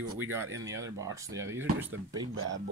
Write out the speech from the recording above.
What we got in the other box. Yeah, these are just the big bad